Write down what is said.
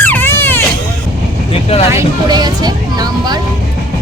Line পড়ে গেছে number.